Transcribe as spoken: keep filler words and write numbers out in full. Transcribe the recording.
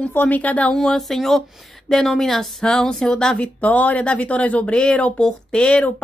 Conforme cada uma, Senhor, denominação, Senhor, da vitória, da vitória aos obreiros, ao porteiro,